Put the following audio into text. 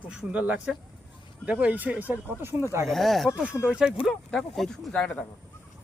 খুব সুন্দর লাগছে। দেখো এই সাইড কত সুন্দর জায়গা, কত সুন্দর। ওই সাইড ঘুরো, দেখো কত সুন্দর জায়গাটা দেখো।